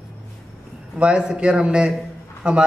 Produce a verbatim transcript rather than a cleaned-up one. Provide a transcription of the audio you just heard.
Y square हमने हमारे।